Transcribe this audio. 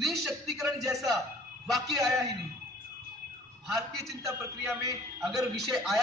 शक्तिकरण जैसा वाक्य आया ही नहीं। भारतीय चिंता प्रक्रिया में अगर विषय आया।